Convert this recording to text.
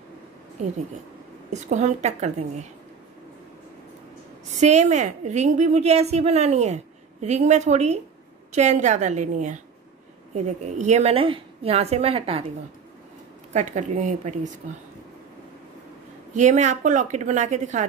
ये देखिए, इसको हम टक कर देंगे। सेम है, रिंग भी मुझे ऐसी बनानी है, रिंग में थोड़ी चैन ज़्यादा लेनी है। ये देखिए, ये मैंने यहाँ से मैं हटा रही हूँ, कट कर रही हूँ यहीं पर ही इसको। ये मैं आपको लॉकेट बना के दिखा रही हूँ।